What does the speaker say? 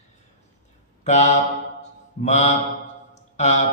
કાપ, માપ, આપ.